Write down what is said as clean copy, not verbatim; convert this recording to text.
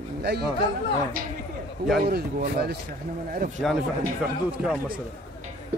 اي كلام. هو يعني ورزقه والله، لسه إحنا ما نعرفش. يعني في حدود كام مثلا؟